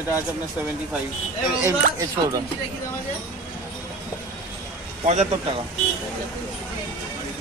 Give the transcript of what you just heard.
এটা আছে আপনার 75, এর ছোটটা 75 টাকা।